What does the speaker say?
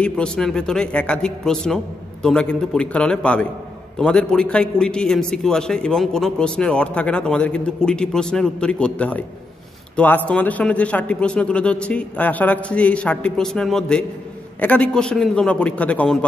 এই প্রশ্নের ভেতরে একাধিক প্রশ্ন তোমরা কিন্তু পরীক্ষার হলে পাবে। তোমাদের পরীক্ষায় 20টি এমসিকিউ আসে এবং কোনো প্রশ্নের অর্থ থাকে না, তোমাদের কিন্তু 20টি প্রশ্নের উত্তরই করতে হয়। তো আজ তোমাদের সামনে যে 60টি প্রশ্ন তুলে ধরছি, আশা রাখছি যে এই 60টি প্রশ্নের মধ্যে একাধিক কোশ্চেন কিন্তু তোমরা পরীক্ষাতে কমন পাবে।